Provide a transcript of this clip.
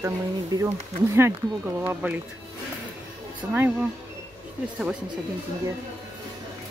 Это мы не берем, у меня от него голова болит. Цена его 481 тенге.